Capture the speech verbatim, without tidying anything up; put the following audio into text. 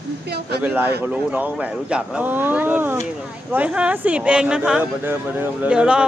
ไม่เป็นไรเขารู้น้องแหมรู้จักแล้ว อ๋อ เดินนี่ ร้อยห้าสิบเองนะคะ มาเดิมมาเดิมเลย เดี๋ยวรอ